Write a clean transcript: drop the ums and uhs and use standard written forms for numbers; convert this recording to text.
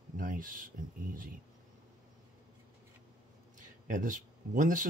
Nice and easy. Yeah, when this